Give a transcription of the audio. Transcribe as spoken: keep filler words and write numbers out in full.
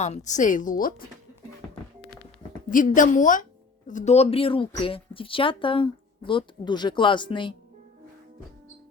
Цей лот віддамо в добрі руки. Дівчата, лот дуже класний.